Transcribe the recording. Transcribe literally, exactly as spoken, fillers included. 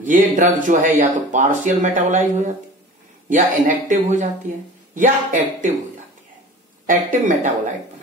ये ड्रग जो है या तो पार्शियल मेटाबोलाइज हो जाती है, या इनएक्टिव हो जाती है, या एक्टिव हो जाती है, एक्टिव मेटाबोलाइट।